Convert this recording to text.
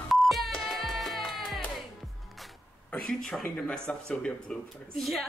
Yay! Are you trying to mess up so we have bloopers? Yeah.